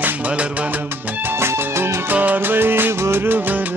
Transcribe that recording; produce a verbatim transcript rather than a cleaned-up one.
மலர்வனம், உன் பார்வை ஒருவர்.